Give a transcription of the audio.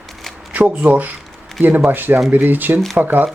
Çok zor yeni başlayan biri için fakat